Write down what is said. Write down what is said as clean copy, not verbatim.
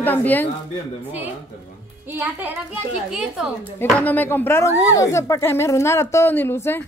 También. Estaban bien de moda antes, ¿no? Y antes eran bien chiquitos. Y cuando me compraron uno, para que me arruinara todo, ni lo usé.